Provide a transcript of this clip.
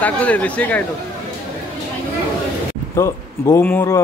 ତାକୁ ଦେଇଦେ, ସିଏ ଖାଇଦବ। ତ ବୋଉ ମୋର।